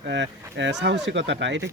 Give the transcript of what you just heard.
সাহসিকতাটা এটা।